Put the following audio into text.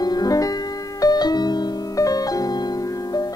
(no speech)